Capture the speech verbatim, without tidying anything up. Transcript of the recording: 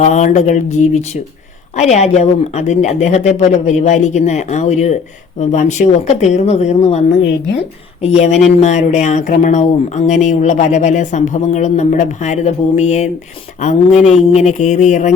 ആണ്ടുകൾ ജീവിച്ചു. ആ രാജാവും അതിന്റെ അദ്ദേഹത്തെ പോലെ പരിപാലിക്കുന്ന ആ ഒരു വംശവും ഒക്കെ തീർന്ന് തീർന്ന് വന്നു കഴിഞ്ഞ് യവനന്മാരുടെ ആക്രമണവും അങ്ങനെയുള്ള പല പല സംഭവങ്ങളും നമ്മുടെ ഭാരതഭൂമിയെ അങ്ങനെ ഇങ്ങനെ കയറി ഇറങ്ങി.